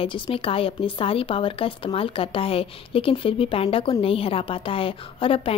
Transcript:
जिसमें काई अपनी सारी पावर का इस्तेमाल करता है, लेकिन फिर भी पैंडा को नहीं हरा पाता है। और अब।